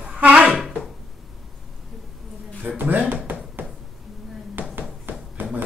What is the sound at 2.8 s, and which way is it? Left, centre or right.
Speech, right.